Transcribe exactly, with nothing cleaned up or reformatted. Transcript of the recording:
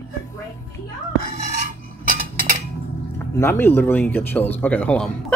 Not me literally get chills. Okay, hold on.